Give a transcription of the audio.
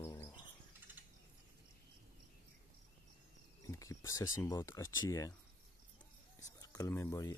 इनकी प्रोसेसिंग बहुत अच्छी है, इस पर कलमें बड़ी।